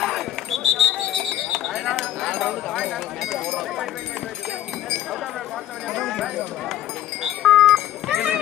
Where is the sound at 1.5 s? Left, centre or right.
Centre.